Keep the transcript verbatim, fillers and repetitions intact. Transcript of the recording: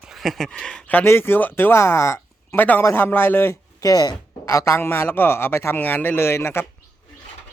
คันนี้คือถือว่าไม่ต้องเอาไปทำอะไรเลย แค่เอาตังค์มาแล้วก็เอาไปทำงานได้เลยนะครับ